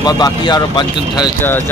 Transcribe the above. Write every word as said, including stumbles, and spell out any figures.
বা বাকি আরও পাঁচজন।